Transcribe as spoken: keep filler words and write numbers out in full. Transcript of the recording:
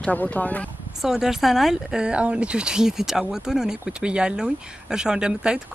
ቦታው ነው። So ደርሰናል። አሁን ልጆቹ እየተጫወቱ ነው። እኔ ቁጭ ብያለሁኝ። እርሻው እንደምታዩት።